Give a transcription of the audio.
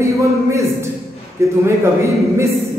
Even missed, कि तुम्हें कभी मिस।